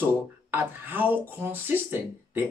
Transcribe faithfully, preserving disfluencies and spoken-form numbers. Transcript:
At how consistent they